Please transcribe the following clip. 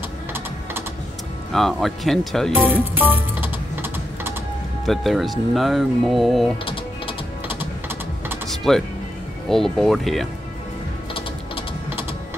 I can tell you that there is no more split all aboard here.